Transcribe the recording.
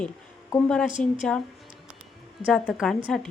Kumbh राशींच्या जातकांसाठी.